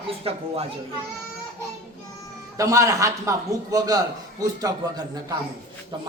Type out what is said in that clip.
પુસ્તક હોવા જોઈએ. તમારા હાથમાં બુક વગર, પુસ્તક વગર નકામું.